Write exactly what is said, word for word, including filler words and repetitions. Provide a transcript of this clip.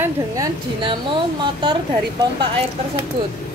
Dengan dinamo motor dari pompa air tersebut.